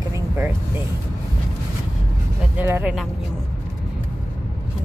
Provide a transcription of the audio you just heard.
Kaming birthday. Dadala rin namin yung